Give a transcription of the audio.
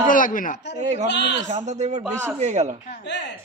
লাগবে না। এই ঘটনা কি, শান্তা তো এবার বেশি পেয়ে গেল। হ্যাঁ।